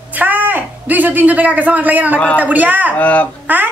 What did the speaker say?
छै 200-300 टका के सामान लगे ना करते बुढ़िया। हैं?